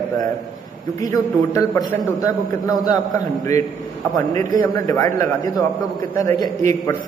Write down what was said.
है, क्योंकि जो टोटल परसेंट होता है वो कितना होता है आपका 100। अब 100 का ही हमने डिवाइड लगा दिया तो आपका वो कितना रह गया 1%।